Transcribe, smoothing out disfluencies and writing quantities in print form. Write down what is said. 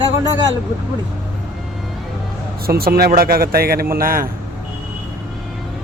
ತಗೊಂಡಾಗ ಅಲ್ಲಿ ಬಿಟ್ಬಿಡಿ. ಸುಮ್ಮನೆ ಬಿಡೋಕ್ಕಾಗತ್ತಾ ಈಗ ನಿಮ್ಮನ್ನ?